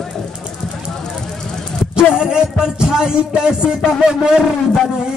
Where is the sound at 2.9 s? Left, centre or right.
Centre.